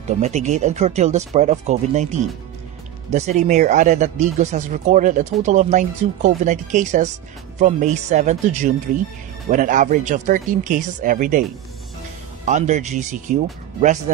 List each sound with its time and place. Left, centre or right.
0.2 s speech: centre
12.4 s speech: centre